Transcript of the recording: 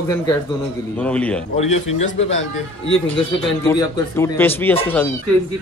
And cat दोनों के लिए। दोनों के लिए है। और ये फिंगर्स पे पहन के? ये फिंगर्स पे पहन के भी आप कर सकते हैं। टूथपेस्ट भी है इसके साथ। इनकी।